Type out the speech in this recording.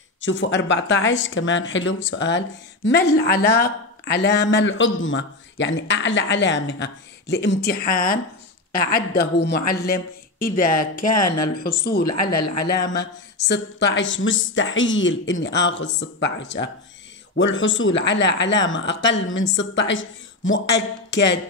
شوفوا 14 كمان حلو سؤال، ما العلامة العظمى، يعني أعلى علامة لامتحان أعده معلم إذا كان الحصول على العلامة 16؟ مستحيل إني آخذ 16، والحصول على علامة أقل من 16 مؤكد.